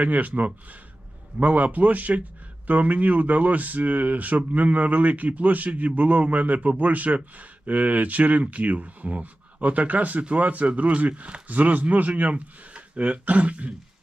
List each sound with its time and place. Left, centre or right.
0.0 s speech: right